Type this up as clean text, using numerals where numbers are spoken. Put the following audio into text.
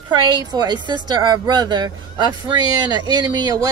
Prayed for a sister or a brother, a friend, an enemy, or